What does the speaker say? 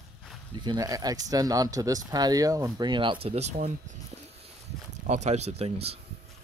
You can extend onto this patio and bring it out to this one. All types of things.